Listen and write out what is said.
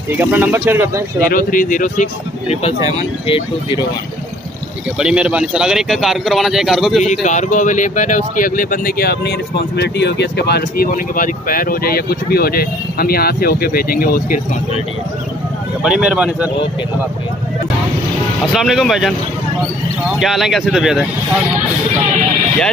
ठीक है, अपना नंबर शेयर करते हैं। 03067778201। ठीक है, बड़ी मेहरबानी सर। अगर एक कार्गो करवाना चाहिए, कार्गो भी हो सकते हैं? कार्गो अवेलेबल है, उसकी अगले बंदे की अपनी रिस्पॉन्सिबिलिटी होगी। इसके बाद रिसीव होने के बाद एक्सपायर हो जाए या कुछ भी हो जाए, हम यहाँ से होके भेजेंगे, वो उसकी रिस्पॉन्सिबिलिटी है। ठीक है, बड़ी मेहरबानी सर। ओके, अल्लाह हाफ़िज़। अस्सलाम वालेकुम भाईजान, क्या हाल है, कैसी तबीयत है? यार?